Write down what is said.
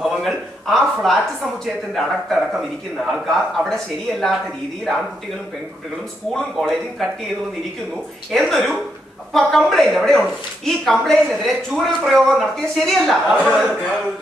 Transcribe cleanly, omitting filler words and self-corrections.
സംഭവങ്ങൾ ആ ഫ്ളാറ്റ് സമുച്ചയത്തിന്റെ അടക്കടക്കം ഇരിക്കുന്ന ആൾക്കാർ അവിടെ ശരിയല്ലാത്ത രീതിയിൽ ആൺകുട്ടികളും പെൺകുട്ടികളും സ്കൂളും കോളേജും കട്ട് ചെയ്തു വന്നിരിക്കുന്നു എന്നൊരു കംപ്ലൈന്റ് അവിടെ ഉണ്ട്. ഈ കംപ്ലൈന്റിനെതിരെ ചൂരൽ പ്രയോഗം നടത്തിയ ശരിയല്ല.